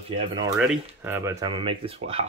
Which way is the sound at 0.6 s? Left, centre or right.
Centre.